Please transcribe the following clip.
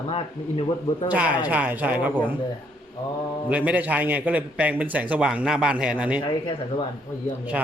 มารถมีอินเวอร์เตอร์ ใช่ใช่ใช่ครับผม โอ้เยี่ยเลยอ๋อ เลยไม่ได้ใช้ไงก็เลยแปลงเป็นแสงสว่างหน้าบ้านแทนอันนี้ ใช้แค่แสงสว่างก็เยี่ยมเลย ใช่